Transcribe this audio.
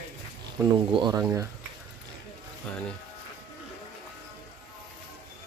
Menunggu orangnya. Nah, ini.